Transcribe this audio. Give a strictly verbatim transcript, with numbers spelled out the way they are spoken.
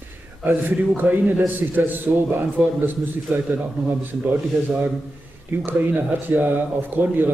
Also für die Ukraine lässt sich das so beantworten, das müsste ich vielleicht dann auch noch mal ein bisschen deutlicher sagen. Die Ukraine hat ja aufgrund ihrer